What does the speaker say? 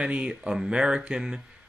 Many American